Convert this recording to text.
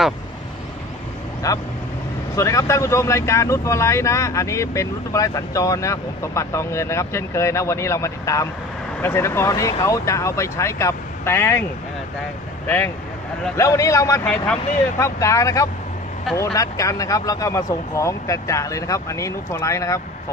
ครับ สวัสดีครับท่านผู้ชมรายการนุชฟอร์ไลท์นะ อันนี้เป็นนุชฟอร์ไลท์สัญจรนะ ผมสมบัติทองเงินนะครับ เช่นเคยนะ วันนี้เรามาติดตามเกษตรกรที่เขาจะเอาไปใช้กับแตง แตง แตง แล้ววันนี้เรามาถ่ายทำนี่ท่ามกลางนะครับโทรนัดกันนะครับ แล้วก็มาส่งของจะๆเลยนะครับ อันนี้นุชฟอร์ไลท์นะครับ